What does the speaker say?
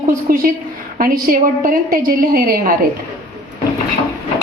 खुसखुशीत आणि शेवटपर्यंत त्याचे लहर येणार आहेत.